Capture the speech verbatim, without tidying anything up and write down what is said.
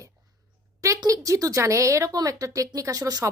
Technique যেহেতু জানে, এরকম একটা টেকনিক আসলে সব।